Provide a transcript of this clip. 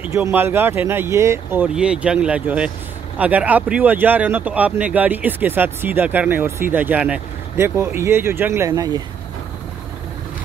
जो मालघाट है ना ये, और ये जंगला जो है, अगर आप रिवर जा रहे हो ना तो आपने गाड़ी इसके साथ सीधा करना है और सीधा जाना है। देखो ये जो जंगला है ना ये।